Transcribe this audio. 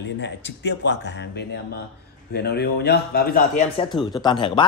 Liên hệ trực tiếp qua cửa hàng bên em Huyền Audio nhá. Và bây giờ thì em sẽ thử cho toàn thể các bác.